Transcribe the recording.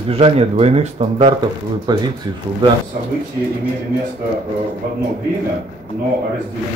Избежание двойных стандартов позиции суда. События имели место в одно время, но разделены.